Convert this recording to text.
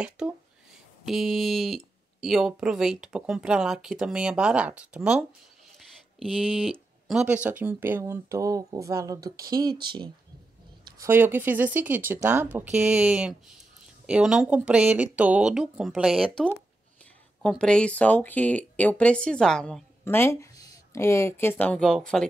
E eu aproveito pra comprar lá, que também é barato, tá bom? E uma pessoa que me perguntou o valor do kit, foi eu que fiz esse kit, tá? Porque eu não comprei ele todo, completo. Comprei só o que eu precisava, né? É questão, igual eu falei.